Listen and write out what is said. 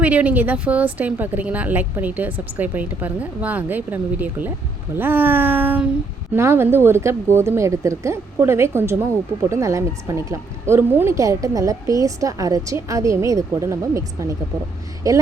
Video நீங்கள் இதான் first time பார்க்குறீங்கன்னா லைக் பண்ணிவிட்டு சப்ஸ்கிரைப் பண்ணிவிட்டு பாருங்கள். வாங்க இப்போ நம்ம வீடியோக்குள்ளே போகலாம். நான் வந்து ஒரு கப் கோதுமை எடுத்திருக்கேன். கூடவே கொஞ்சமாக உப்பு போட்டு நல்லா மிக்ஸ் பண்ணிக்கலாம். ஒரு 3 கேரட்டை நல்லா பேஸ்ட்டாக அரைச்சி அதையுமே இது கூட நம்ம மிக்ஸ் பண்ணிக்க போகிறோம்.